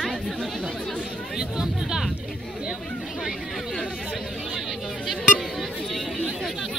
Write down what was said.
Лицом туда.